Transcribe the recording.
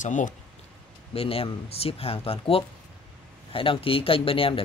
61. Bên em ship hàng toàn quốc. Hãy đăng ký kênh bên em để.